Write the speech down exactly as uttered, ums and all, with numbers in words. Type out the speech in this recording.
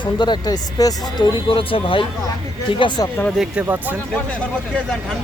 সুন্দর একটা স্পেস তৈরি করেছে ভাই, ঠিক আছে, আপনারা দেখতে পাচ্ছেন।